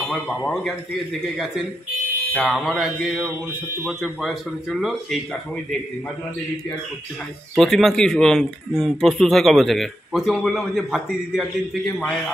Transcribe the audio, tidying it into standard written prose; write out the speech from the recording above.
আমার বাবাও জ্ঞান থেকে দেখে গেছেন। তা আমার আজকে 69 বছর বয়স হতে চললো, এই কাঠামোই দেখছি, মাঝে মাঝে রিপেয়ার করতে হয়। প্রতিমা কি প্রস্তুত হয় কবে থেকে? প্রথম বললাম যে ভাতৃদ্বিতীয়ার দিন থেকে মায়ের।